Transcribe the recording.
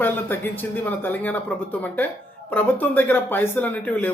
తగ్గించింది మన తెలంగాణ ప్రభుత్వం అంటే ప్రభుత్వం దగ్గర పైసలు అనేటివి లేవు.